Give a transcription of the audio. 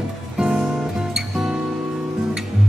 (no speech)